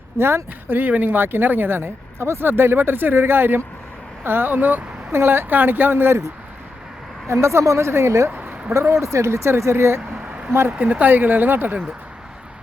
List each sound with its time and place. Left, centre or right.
0.2 s speech: right
7.3 s speech: right
8.3 s a sound: right
8.9 s speech: right
10.2 s a sound: centre
10.7 s speech: right